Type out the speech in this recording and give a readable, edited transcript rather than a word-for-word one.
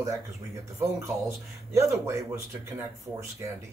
That because we get the phone calls. The other way was to connect FORScan to